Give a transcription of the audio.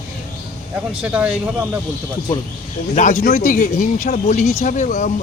এখন সেটা এইভাবে আমরা বলতে পারছি না। রাজনৈতিক হিংসার বলি হিসাবে।